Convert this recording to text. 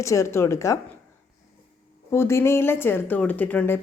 ചേർത്ത് കൊടുക്കാം. പുതിനയില ചേർത്ത് കൊടുത്തിട്ടുണ്ട്.